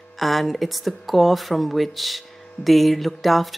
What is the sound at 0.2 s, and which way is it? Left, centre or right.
Speech, centre.